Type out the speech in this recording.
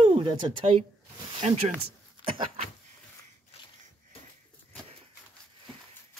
Ooh, that's a tight entrance.